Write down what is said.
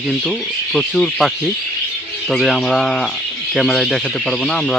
কিন্তু প্রচুর পাখি, তবে আমরা ক্যামেরায় দেখাতে পারবো না, আমরা।